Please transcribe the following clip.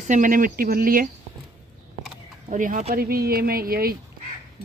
इससे मैंने मिट्टी भर ली है और यहाँ पर भी ये मैं यही।